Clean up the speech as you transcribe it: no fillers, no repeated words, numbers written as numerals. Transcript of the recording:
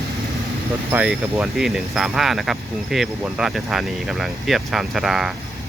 รถไฟขบวนที่ 135 นะครับ กรุงเทพอุบลราชธานีกำลังเทียบชานชาลา